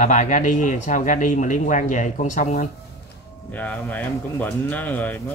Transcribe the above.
Bà ra đi sao ra đi mà liên quan về con sông anh? Dạ mà em cũng bệnh đó rồi.